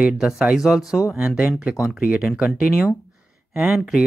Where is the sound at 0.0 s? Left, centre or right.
Centre.